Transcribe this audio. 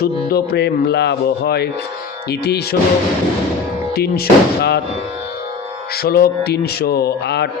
শুদ্ধ প্রেম লাভ হয়। ইতি শ্লোক 307। শ্লোক 308।